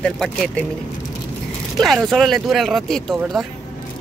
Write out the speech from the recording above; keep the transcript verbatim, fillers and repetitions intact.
El paquete, miren. Claro, solo le dura el ratito, ¿verdad?